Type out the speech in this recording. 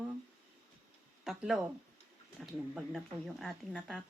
Tatlo. Tatlong bag na po yung ating natatapos.